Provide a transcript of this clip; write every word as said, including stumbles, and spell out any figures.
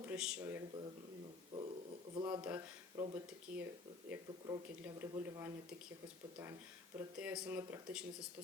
Що якби ну, влада робить такі якби кроки для врегулювання таких ось питань, проте саме практичне застосування.